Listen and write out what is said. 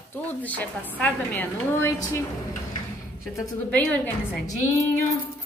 Tudo já é passada meia-noite, já tá tudo bem organizadinho.